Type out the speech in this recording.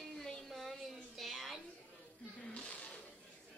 My mom and dad.